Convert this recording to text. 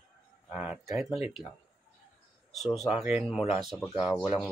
At kahit maliit lang. So sa akin, mula sa pagka walang